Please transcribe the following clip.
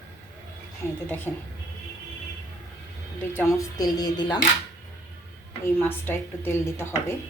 এই যে দেখেন, 2 চামচ তেল দিয়ে দিলাম। এই মাছটা একটু তেল দিতে হবে।